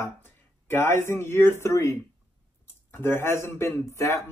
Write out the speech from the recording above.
Guys in year 3, there hasn't been that